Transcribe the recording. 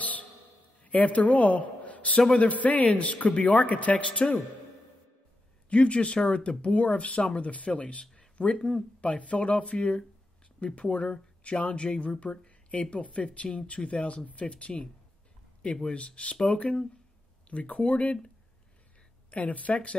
After all, some of their fans could be architects too. You've just heard The Bore of Summer, the Phillies, written by Philadelphia reporter John J. Rupert, April 15, 2015. It was spoken, recorded, and effects